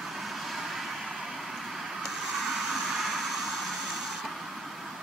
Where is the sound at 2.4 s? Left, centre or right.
Centre.